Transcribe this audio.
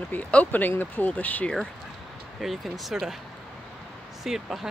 To be opening the pool this year. Here you can sort of see it behind.